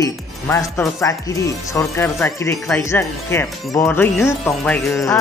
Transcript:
Master chakiri, sorkar chakiri khlaijak hinkhe borwi no tongbaigo.